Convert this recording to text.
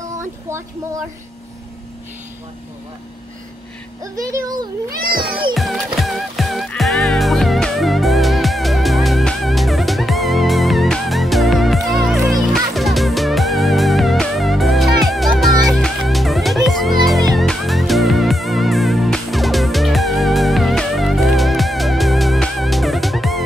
Want to watch more. Watch more what? A video of me! Ow! Very awesome. Okay, bye-bye. Maybe swimming.